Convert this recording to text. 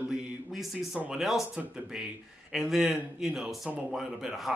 We see someone else took the bait, and then, you know, someone wound up at a hospital.